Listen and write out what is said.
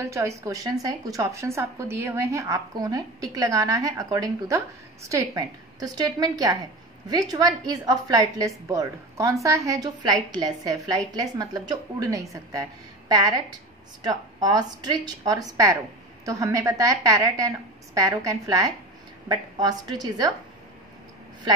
Choice questions हैं, कुछ options आपको दिए हुए हैं, आपको उन्हें टिक लगाना है according to the statement. तो स्टेटमेंट क्या है? Which one is a flightless bird? कौन सा है जो फ्लाइटलेस है? फ्लाइटलेस मतलब जो उड़ नहीं सकता है। पैरट, ऑस्ट्रिच और स्पैरो। तो हमें पता है parrot and sparrow can fly, but ostrich is a